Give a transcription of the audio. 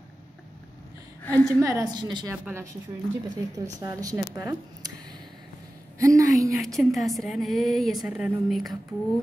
አንቺማ ራስሽ ነሽ ያበላሸሽው እንጂ በትክክል ስራልሽ ነበረ። እና አይናችን ታስረን የሰራነው ሜካፑ።